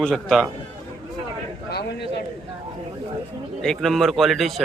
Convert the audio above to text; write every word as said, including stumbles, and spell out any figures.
बघू शकता. एक नंबर क्वालिटी.